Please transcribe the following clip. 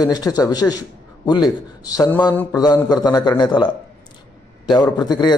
निष्ठेचा विशेष उल्लेख सन्मान प्रदान करताना करण्यात आला. त्यावर प्रतिक्रिया.